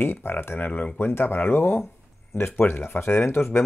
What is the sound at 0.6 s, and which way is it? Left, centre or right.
Speech, left.